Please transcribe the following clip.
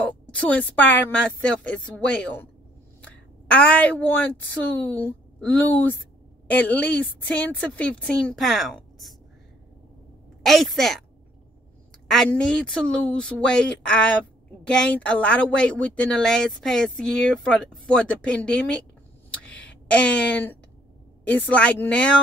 To inspire myself as well. I want to lose at least 10 to 15 pounds ASAP. I need to lose weight. I've gained a lot of weight within the last past year for the pandemic. And it's like now